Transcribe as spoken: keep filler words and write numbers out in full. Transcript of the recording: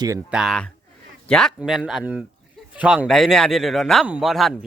ชื่นตา จักแม่นอันช่องใดเนี่ยที่เดี๋ยวนำบ่ท่าน。